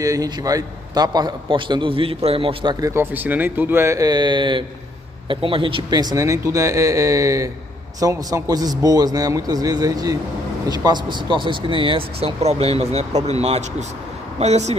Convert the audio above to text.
A gente vai estar postando o vídeo para mostrar que dentro da oficina nem tudo é como a gente pensa, né? Nem tudo são coisas boas, né? Muitas vezes a gente passa por situações que nem essa, que são problemas, né? Problemáticos. Mas assim.